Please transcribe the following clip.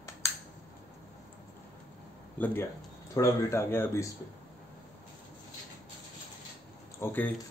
लग गया, थोड़ा वेट आ गया अभी इस पे। ओके।